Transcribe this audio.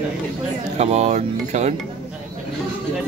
Come on, come on.